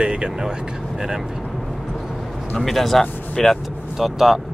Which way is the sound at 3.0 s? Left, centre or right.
Left.